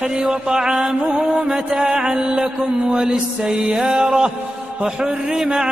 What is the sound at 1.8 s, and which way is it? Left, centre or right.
Mantra, right.